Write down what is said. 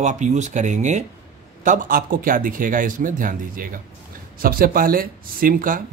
आप यूज़ करेंगे तब आपको क्या दिखेगा, इसमें ध्यान दीजिएगा। सबसे पहले सिम का।